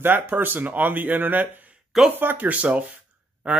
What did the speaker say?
That person on the internet, go fuck yourself. All